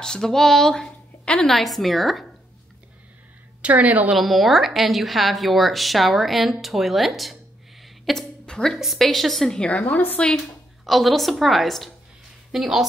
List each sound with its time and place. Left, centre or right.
0.0 s a woman's voice: centre
1.5 s a woman's voice: centre
3.6 s a woman's voice: centre
4.1 s a woman's voice: centre
8.0 s a sound: centre
8.7 s a woman's voice: centre
10.3 s a woman's voice: centre